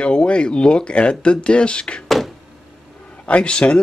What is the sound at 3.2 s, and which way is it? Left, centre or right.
Speech, left.